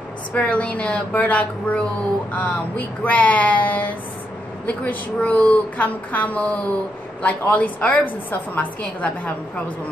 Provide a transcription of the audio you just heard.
Spirulina, burdock root, wheatgrass, licorice root, camu camu, like all these herbs and stuff for my skin because I've been having problems with